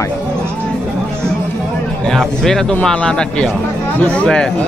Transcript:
É a Feira do Malandro aqui, ó. Sucesso.